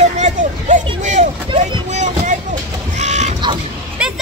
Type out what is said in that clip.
Michael, take the wheel! Take the wheel, Michael!